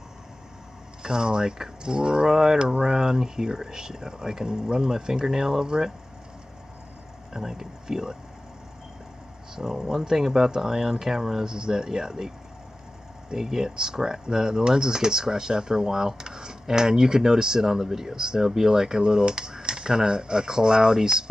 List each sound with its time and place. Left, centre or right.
1.0 s speech: centre
7.3 s speech: centre
9.6 s speech: centre
13.3 s speech: centre